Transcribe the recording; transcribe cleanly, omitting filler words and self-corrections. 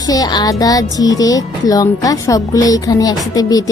আদা, জিরে, লঙ্কা সবগুলো এখানে একসাথে বেটে।